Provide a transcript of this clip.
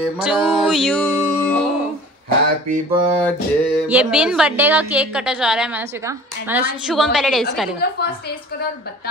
To you. Happy birthday. ये बिन birthday का cake कटा जा रहा है मनस्वी का। मनस्वी, शुभम पहले टेस्ट करेगा। फर्स्ट टेस्ट करो और बताओ।